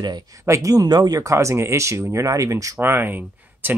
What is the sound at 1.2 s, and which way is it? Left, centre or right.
Speech, right.